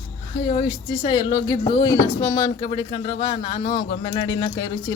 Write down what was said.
ಅಯ್ಯೋ, ಇಷ್ಟು ದಿವಸ ಎಲ್ಲೋಗಿದ್ಲು ಈ ಲಕ್ಷ್ಮಮ್ಮ ಅನ್ಕೊಬಿಡಿ ಕಣ್ರವ. ನಾನು ಗೊಂಬೆನಾಡಿನ ಕೈ ರುಚಿ.